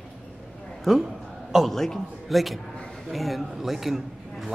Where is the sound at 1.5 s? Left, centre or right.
Centre.